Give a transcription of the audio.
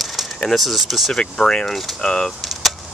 And this is a specific brand of